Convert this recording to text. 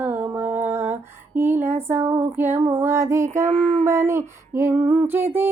ఇలా సౌఖ్యము అధికంబని ఎంచితి.